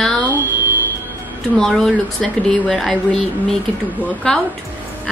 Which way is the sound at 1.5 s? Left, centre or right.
Centre.